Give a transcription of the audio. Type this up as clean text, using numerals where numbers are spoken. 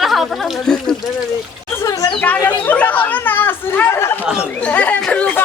হবে না।